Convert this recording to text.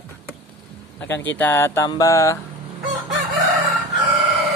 Akan kita tambah.